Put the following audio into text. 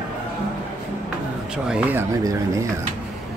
I'll try here, maybe they're in here.